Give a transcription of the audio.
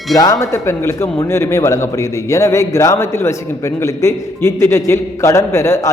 கிராமத்து பெண்களுக்கு முன்னுரிமை வழங்கப்படுகிறது. எனவே கிராமத்தில் வசிக்கும் பெண்களுக்கு இத்திட்டத்தில் கடன் பெற